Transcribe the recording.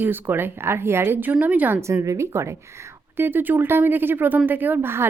Use করাই। আর হেয়ারের জন্য আমি জনসন্স বেবি করাই, যেহেতু চুলটা আমি দেখেছি প্রথম থেকে ওর ভালো।